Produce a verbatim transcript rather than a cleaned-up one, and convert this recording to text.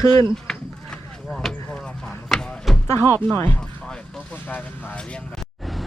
ขึ้น จะหอบหน่อย ปล่อยปุ๊บก็กลายเป็นหมาเลี้ยงแบบ